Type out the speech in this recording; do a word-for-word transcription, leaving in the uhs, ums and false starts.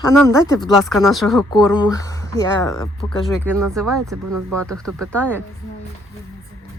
А нам дайте, будь ласка, нашого корму. Я покажу, як він називається, бо в нас багато хто питає. Я знаю, як він називається.